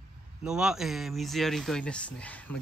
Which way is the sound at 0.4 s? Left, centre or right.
Centre.